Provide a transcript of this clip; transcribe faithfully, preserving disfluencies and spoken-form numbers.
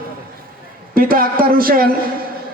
পিতা আক্তার হোসেন।